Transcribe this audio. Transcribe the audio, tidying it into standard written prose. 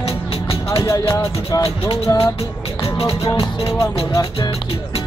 Ai, ai, ai, do cais dourado, trocou seu amor ardente.